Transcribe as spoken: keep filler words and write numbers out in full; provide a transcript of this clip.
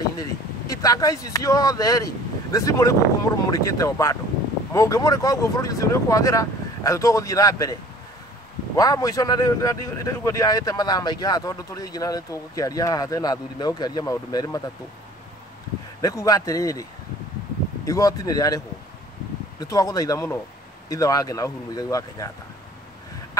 Rĩ, itanga ici ciothe rĩ, nĩ cimũrĩkwo ũguo mũmũrĩkĩte o bado. Mũngĩmũrĩka ũguo, bũrũri ũcio nĩ ũkwagĩra na tũgũthiĩ na mbere. Wa mũico, na nĩguo ndigagĩte mathaa maingĩ haha, tondũ tũrĩ aingĩ na nĩ tũgũkĩaria haha, tena athuri megũkĩaria maũndũ merĩ matatũ. Nĩ kuga atĩrĩrĩ, igoti nĩ rĩarĩhwo. Nĩ twagũthaitha mũno, ithe wa Ngina Uhuru Muigai wa Kenyatta.